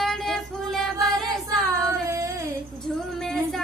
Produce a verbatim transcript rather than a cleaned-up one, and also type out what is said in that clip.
फूल बरसावे। झूमे।